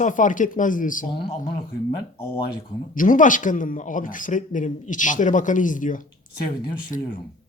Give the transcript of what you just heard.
Fark etmez diyorsun. Onun amına koyayım ben. O ayrı konu. Cumhurbaşkanının mı? Abi küfür etmeyelim. İçişleri Bakanı izliyor. Sevdiğimi söylüyorum.